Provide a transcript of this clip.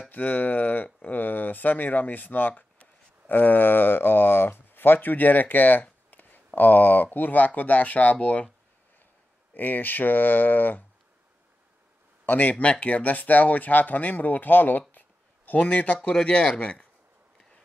Semiramisnak a fattyú gyereke a kurválkodásából, és a nép megkérdezte, hogy hát ha Nimród halott, honnét akkor a gyermek?